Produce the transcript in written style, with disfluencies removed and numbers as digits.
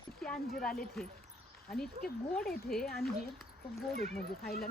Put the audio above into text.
किती अंजीर आले ते आणि इतके गोड आहेत हे अंजीर, खूप गोड आहेत म्हणजे खायला.